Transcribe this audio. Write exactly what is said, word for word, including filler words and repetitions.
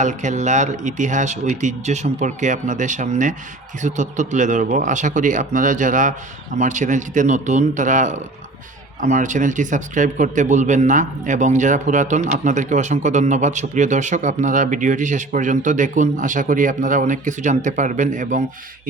লালকেল্লার ইতিহাস ঐতিহ্য সম্পর্কে আপনাদের সামনে কিছু তথ্য তুলে ধরব। আশা করি আপনারা যারা আমার চ্যানেলটিতে নতুন, তারা আমার চ্যানেলটি সাবস্ক্রাইব করতে ভুলবেন না এবং যারা পুরাতন, আপনাদেরকে অসংখ্য ধন্যবাদ। সুপ্রিয় দর্শক, আপনারা ভিডিওটি শেষ পর্যন্ত দেখুন। আশা করি আপনারা অনেক কিছু জানতে পারবেন এবং।